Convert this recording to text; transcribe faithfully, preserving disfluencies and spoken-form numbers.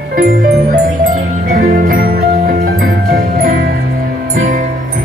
What we do.